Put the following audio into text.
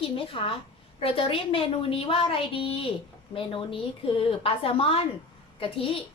กินไหมคะ เราจะเรียกเมนูนี้ว่าอะไรดี เมนูนี้คือปลาแซลมอนกะทิ